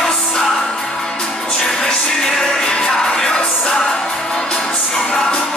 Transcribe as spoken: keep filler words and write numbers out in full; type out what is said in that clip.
Wiosna, ciemnej się nie wielka wiosna, znów na.